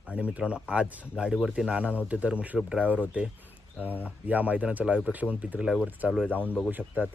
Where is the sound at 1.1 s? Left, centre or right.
Centre.